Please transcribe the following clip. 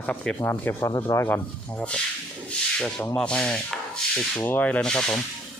ครับเก็บงานเก็บความเรียบร้อยก่อนนะครับ เพื่อส่งมอบให้ สวยๆเลยนะครับผม